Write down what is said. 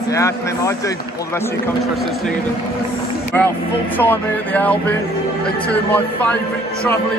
Yeah, mate, I do. All the best to you coming for us this season. Well, full time here at the Albion, and two of my favourite travelling